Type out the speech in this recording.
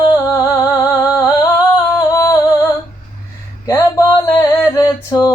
কে বলে রে।